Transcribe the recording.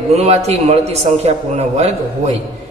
ગુણવાથી મળતી સંખ્યા પૂર્ણ વર્ગ હોય.